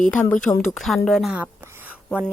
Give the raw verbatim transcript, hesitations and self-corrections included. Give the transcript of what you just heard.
ท่านผู้ชมทุกท่านด้วยนะครับ วัน